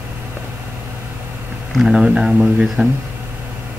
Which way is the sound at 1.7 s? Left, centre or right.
Centre.